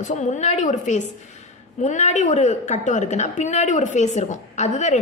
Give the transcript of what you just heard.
So முன்னாடி ஒரு face, முன்னாடி ஒரு கட்டம் இருக்குன்னா பின்னாடி ஒரு ஃபேஸ் இருக்கும். அதுதான்.